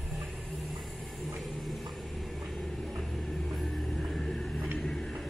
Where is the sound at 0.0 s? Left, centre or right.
Centre.